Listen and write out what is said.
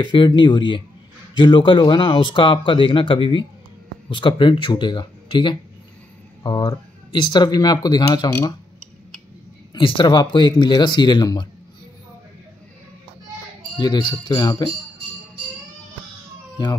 Fade नहीं हो रही है। जो लोकल होगा ना उसका आपका देखना कभी भी उसका प्रिंट छूटेगा, ठीक है। और इस तरफ भी मैं आपको दिखाना चाहूँगा, इस तरफ आपको एक मिलेगा सीरियल नंबर, ये देख सकते हो यहाँ पे, यहाँ।